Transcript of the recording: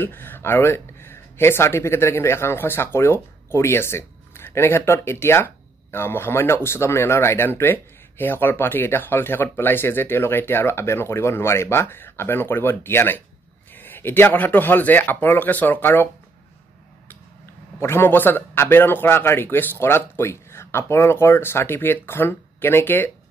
আৰু সেই চাৰ্টিফিকেটেৰে কিন্তু একাংশই চাকৰিও কৰি আছে। তেনে ক্ষেত্ৰত এতিয়া মহামান্য উচ্চতম ন্যায়ালয়ৰ ৰায়দানটোৱে সেইসকল প্ৰাৰ্থীক এতিয়া শলঠেকত পেলাইছে যে তেওঁলোকে এতিয়া আৰু আবেদন কৰিব নোৱাৰে বা আবেদন কৰিব দিয়া নাই। এতিয়া কথাটো হ'ল যে আপোনালোকে চৰকাৰক প্ৰথম অৱস্থাত আবেদন কৰাৰ কাৰণে ৰিকুৱেষ্ট কৰাতকৈ আপোনালোকৰ চাৰ্টিফিকেটখন কেনেকৈ